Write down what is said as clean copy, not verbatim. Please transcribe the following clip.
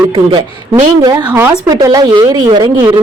இருக்குங்க. நீங்க ஹாஸ்பிட்டல்ல ஏறி இறங்கி.